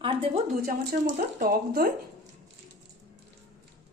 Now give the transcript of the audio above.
আর দেবো 2 চামচের মতো টক দই।